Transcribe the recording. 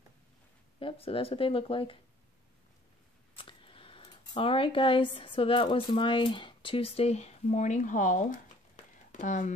Yep, so that's what they look like. All right, guys, so that was my Tuesday morning haul.